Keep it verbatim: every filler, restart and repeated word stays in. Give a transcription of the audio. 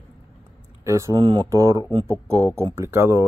Es un motor un poco complicado.